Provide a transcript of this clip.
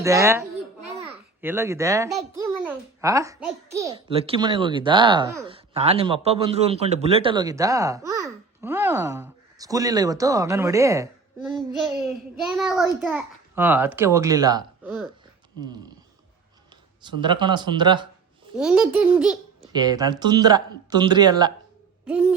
ಇದೆ. ಎಲ್ಲೋಗಿದೆ? ಲಕ್ಕಿ ಮನೆ. ಹಾ? ಲಕ್ಕಿ. ಲಕ್ಕಿ ಮನೆಗೆ ಹೋಗಿದ್ದಾ? ನಾನು ನಿಮ್ಮ ಅಪ್ಪ ಬಂದ್ರು ಅನ್ಕೊಂಡೆ. ಬುಲೆಟಲ್ಲಿ ಹೋಗಿದ್ದಾ? ಹಾ. ಸ್ಕೂಲ್ ಇಲ್ಲ ಇವತ್ತು, ಅಂಗನವಾಡಿ? ಹೋಯ್ತು. ಹಾ, ಅದಕ್ಕೆ ಹೋಗ್ಲಿಲ್ಲ. ಹ್ಮ್. ಸುಂದರ ಕಣ, ಸುಂದರ. ನೀನು ತಿಂದಿ. ಏ, ನಾನು ತುಂದ್ರ, ತುಂದ್ರಿ ಅಲ್ಲ. ತಿಂದಿ.